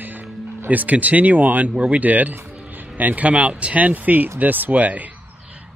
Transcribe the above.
Is continue on where we did and come out 10 feet this way.